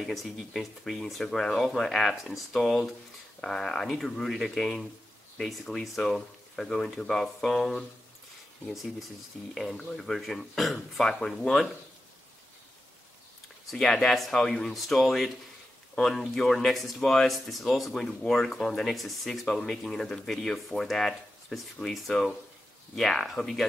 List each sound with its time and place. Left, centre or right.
0.0 s speech: centre
9.5 s speech: centre
9.8 s speech: centre
10.1 s speech: centre
13.7 s speech: centre
19.4 s speech: centre